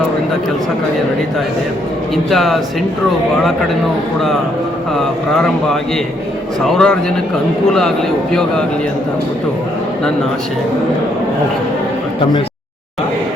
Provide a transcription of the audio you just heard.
ಅವರಿಂದ ಕೆಲಸ ಕಾರ್ಯ ನಡೀತಾ ಇದೆ. ಇಂಥ ಸೆಂಟ್ರು ಭಾಳ ಕಡೆನೂ ಕೂಡ ಪ್ರಾರಂಭ ಆಗಿ ಸಾವಿರಾರು ಜನಕ್ಕೆ ಅನುಕೂಲ ಆಗಲಿ, ಉಪಯೋಗ ಆಗಲಿ ಅಂತ ಅಂದ್ಬಿಟ್ಟು ನನ್ನ ಆಶಯ. ಓಕೆ, ತಮ್ಮ ಹೆಸರು?